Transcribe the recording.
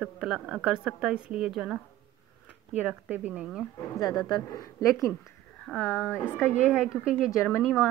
कर सकता, इसलिए जो है ना ये रखते भी नहीं हैं ज़्यादातर। लेकिन इसका ये है क्योंकि ये जर्मनी।